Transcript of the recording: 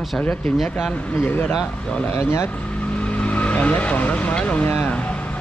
Nó sợ rớt chịu nhớt đó, nó giữ ở đó, gọi là e nhớt. E nhớt còn rất mới luôn nha.